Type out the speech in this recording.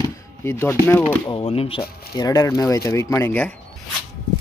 ಈ ದೊಡ್ಡ ಮೇವು, ಒಂದು ನಿಮಿಷ, ಎರಡೆರಡು ಮೇವು ಐತೆ, ವೆಯ್ಟ್ ಮಾಡಿ ಹಂಗೆ.